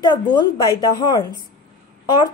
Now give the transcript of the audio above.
The bull by the horns.